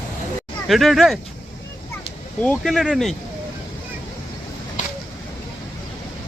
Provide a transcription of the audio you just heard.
എടേ എടേ, പൂക്കില്ലടേ നീ.